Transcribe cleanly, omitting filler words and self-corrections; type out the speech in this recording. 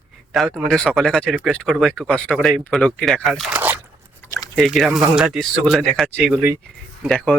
তাও তোমাদের সকলের কাছে রিকোয়েস্ট করবো একটু কষ্ট করে এই ভ্লগটি দেখার। এই গ্রাম বাংলার দৃশ্যগুলো দেখাচ্ছি, এগুলোই দেখো।